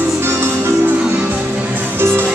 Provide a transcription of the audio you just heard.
(no speech)